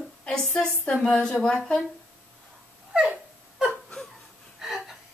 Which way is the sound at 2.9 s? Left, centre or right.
Centre.